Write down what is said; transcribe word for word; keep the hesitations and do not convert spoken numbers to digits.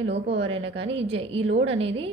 లో పవర్ అయినా కానీ ఈ లోడ్ అనేది.